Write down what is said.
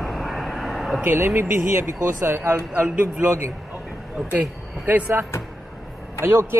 Okay, let me be here because I'll do vlogging. Okay. Okay, sir. Are you okay?